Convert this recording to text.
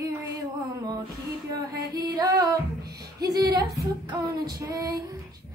One more, keep your head up. Is it ever gonna change?